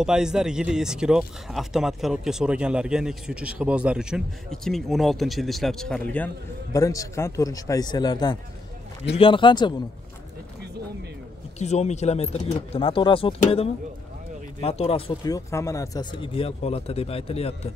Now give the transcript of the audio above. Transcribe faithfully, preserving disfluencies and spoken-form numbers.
Azizlar, yili eskiroq avtomat korobka so'raganlarga Nexia uch ishqibozlar uchun ikki ming o'n oltinchi yilda ishlab chiqarilgan, birinchi chiqqan to'rtinchi pozitsiyalardan. Yurgani qancha buni? ikki yuz o'n ming. ikki yuz o'n ming kilometr yuribdi. Motor расход qilmaydimi? Yo'q, motor расход yo'q, hamma narsasi ideal holatda deb aytilyapti.